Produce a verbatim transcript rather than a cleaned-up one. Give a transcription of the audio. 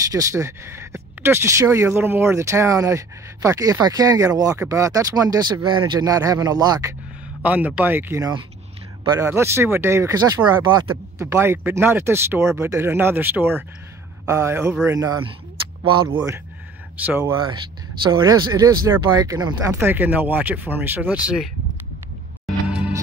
Just to just to show you a little more of the town. I, if I, if I can get a walkabout, that's one disadvantage of not having a lock on the bike, you know. But uh, let's see what David, because that's where I bought the, the bike, but not at this store, but at another store uh, over in um, Wildwood. So uh, so it is it is their bike, and I'm, I'm thinking they'll watch it for me. So let's see.